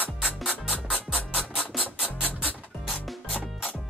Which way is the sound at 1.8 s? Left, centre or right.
Left.